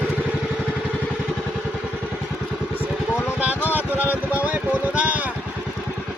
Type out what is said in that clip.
So, pulo na ako, ato lang ang Dumawa, pulo na.